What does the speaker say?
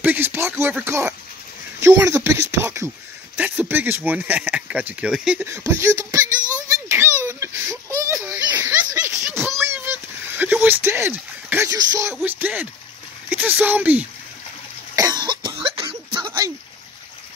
Biggest pacu ever caught. You're one of the biggest pacu. That's the biggest one. Got you, Kelly. But you're the biggest. Oh my god. Oh my god. I can't believe it. It was dead. Guys, you saw it was dead. It's a zombie. I'm dying.